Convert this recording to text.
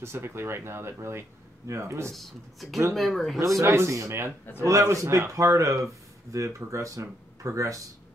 Specifically right now that really, it was It's a good memory. Really nice of you, man. Well, that was a big part of the progress.